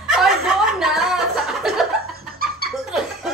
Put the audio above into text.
Ay, doon na!